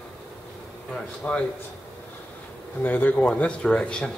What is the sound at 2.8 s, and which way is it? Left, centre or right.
A man's voice, left.